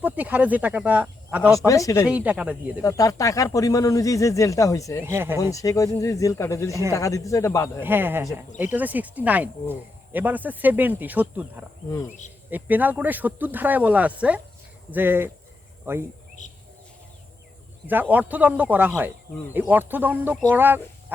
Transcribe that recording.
নিষ্পত্তি হারে যে টাকাটা আদালত পাবে সেই টাকাটা দিয়ে দেবে। তার টাকার পরিমাণ অনুযায়ী যে জেলটা হয়েছে, এখন সে কয়দিন যদি জেল কাটে, যদি সে টাকা দিতে চায়, এটা বাদ হয়ে হ্যাঁ, এইটা হচ্ছে 69। এবার হচ্ছে 70, 70 ধারা। এই পেনাল কোডের 70 ধারায় বলা আছে যে ওই যার অর্থদণ্ড করা হয়, এই অর্থদণ্ড করার।